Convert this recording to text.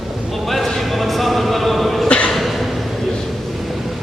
Лобецький Олександр Миронович.